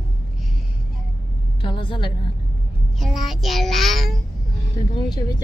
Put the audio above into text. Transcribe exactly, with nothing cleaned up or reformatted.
Cho nó sao lại nè. Cha la cha la. Tôi không chơi với.